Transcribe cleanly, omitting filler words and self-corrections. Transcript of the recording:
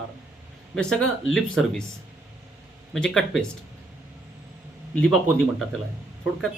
म्हणजे सगळं lip service, म्हणजे कटपेस्ट, लिबापोंदी म्हणतात त्याला थोडक्यात.